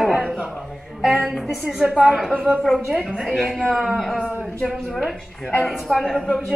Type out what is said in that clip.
And this is a part of a project in German work, and it's part of a project.